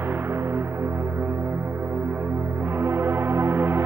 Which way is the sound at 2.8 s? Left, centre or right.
Right.